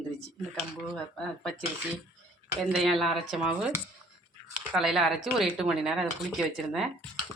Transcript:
வந்துருச்சு. இந்த கம்பு, பச்சரிசி, வெந்தயம் எல்லாம் அரைச்ச மாவு காலையில் அரைச்சி ஒரு 8 மணி நேரம் அதை புளிக்க வச்சுருந்தேன்.